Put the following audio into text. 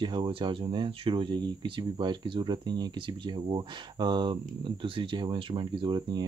जो है वो चार्ज होने शुरू हो जाएगी। किसी भी वायर की ज़रूरत नहीं है, किसी भी जो है वो दूसरी जो है वो इंस्ट्रूमेंट की ज़रूरत नहीं है।